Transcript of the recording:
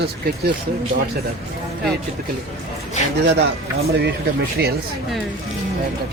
Sketches, dots it up, typically. And these are the normally we should have materials. And